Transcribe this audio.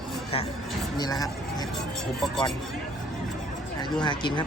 ครับนี่แหละครับเฮ็ดอุปกรณ์ หาอยู่หากินครับ